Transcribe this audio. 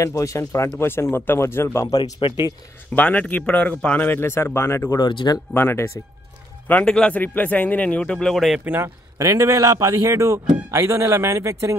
Position, front position మొత్తం original. Bumper ఇచ్చి పెట్టి బానట్కి ఇప్పటివరకు పాన పెట్టలేదు సార్. బానట్ కూడా ఒరిజినల్. బానట్ వేసి front glass replace అయింది. నేను యూట్యూబ్లో కూడా చెప్పిన. 2017 5వ నెల మ్యానుఫ్యాక్చరింగ్.